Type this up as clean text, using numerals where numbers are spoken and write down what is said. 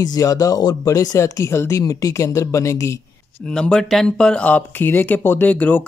ज़्यादा और बड़े साइज की हल्दी मिट्टी के अंदर बनेगी। नंबर 10 पर आप खीरे के पौधे ग्रो।